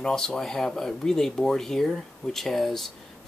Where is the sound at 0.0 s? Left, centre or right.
Centre.